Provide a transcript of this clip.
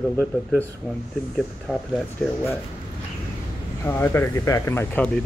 The lip of this one didn't get the top of that stair wet. I better get back in my cubby.